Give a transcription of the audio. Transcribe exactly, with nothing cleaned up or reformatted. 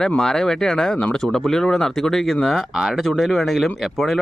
മാരക വേട്ടയാണ് നമ്മുടെ ചൂണ്ടപ്പുള്ളികൾ ഇവിടെ നടത്തിക്കൊണ്ടിരിക്കുന്നത്. ആരുടെ ചൂണ്ടയിൽ വേണമെങ്കിലും എപ്പോൾ വേണമെങ്കിലും.